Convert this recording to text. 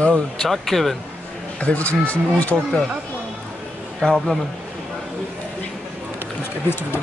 Tak, Kevin. Altså efter sådan en uges druk der. Jeg har oplevet man. Jeg vidste, du.